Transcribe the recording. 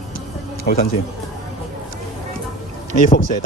好新鮮。呢啲輻射。